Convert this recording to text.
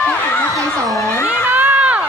เขาถามว่าใครสอน